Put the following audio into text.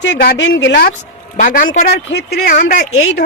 Garden gloves বাগান করার ক্ষেত্রে আমরা এই।